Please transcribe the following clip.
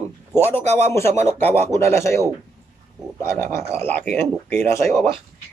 Kung ano kawa mo sa manok, kawa ko na lang sa'yo. Puta na ka, laki na, luki na sa'yo, ba?